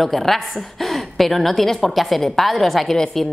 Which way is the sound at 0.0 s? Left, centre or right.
Centre.